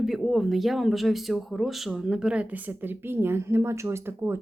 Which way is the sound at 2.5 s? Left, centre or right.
Right.